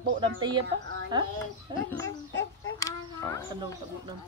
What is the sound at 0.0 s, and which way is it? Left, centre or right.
Speech, right.